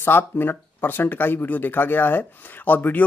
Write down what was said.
7% का ही वीडियो देखा गया है और वीडियो।